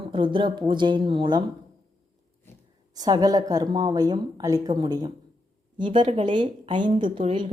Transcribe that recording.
ருத்ர பூஜையின் மூலம் சகல கர்மாவையும் அழிக்க முடியும். இவர்களே 5 தொழில்கள்.